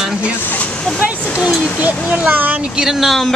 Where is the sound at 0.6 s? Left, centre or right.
Left.